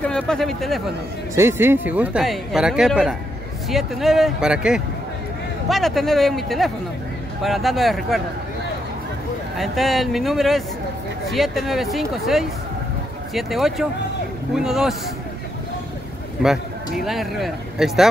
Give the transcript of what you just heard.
Que me pase mi teléfono. Sí, sí, si gusta. Okay, ¿Para qué? ¿Para? 79. ¿Para qué? Para tenerlo en mi teléfono, para darlo de recuerdo. Entonces mi número es 7956-7812. Va. Miguel Ángel Rivera. Ahí está.